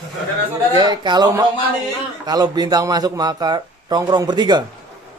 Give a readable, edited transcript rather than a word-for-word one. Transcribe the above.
Saudara-saudara, Oke, kalau bintang masuk maka tongkrong bertiga.